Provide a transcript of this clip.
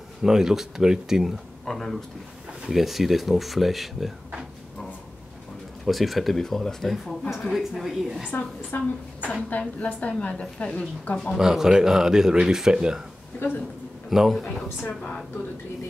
Now it looks very thin. Oh, now it looks thin. You can see there's no flesh there. Oh. Was it fatter before last time? For past 2 weeks never eat. Sometime last time the fat will come out. Ah, correct. Ah, this is really fat there. Because now I observe 2 to 3 days.